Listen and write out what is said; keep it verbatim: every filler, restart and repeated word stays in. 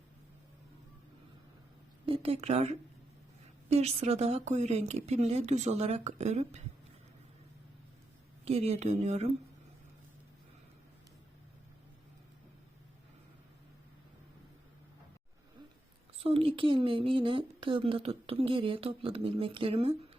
Ve tekrar bir sıra daha koyu renk ipimle düz olarak örüp geriye dönüyorum. Son iki ilmeğimi yine tığımda tuttum. Geriye topladım ilmeklerimi.